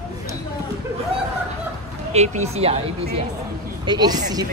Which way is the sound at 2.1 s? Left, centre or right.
Right.